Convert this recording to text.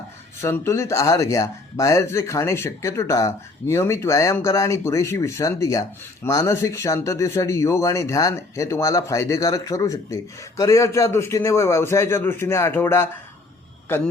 संतुलित आहार घ्या. बाहेरचे खाणे शक्यतो टाळा. नियमित व्यायाम करा आणि पुरेशी विश्रांती घ्या. मानसिक शांततेसाठी योग आणि ध्यान हे तुम्हाला फायदेकारक ठरू शकते. करिअरच्या दृष्टीने व व्यवसायाच्या दृष्टीने आठवडा कन्या.